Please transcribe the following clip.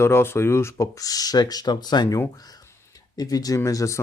Dorosłe już po przekształceniu. I widzimy, że są.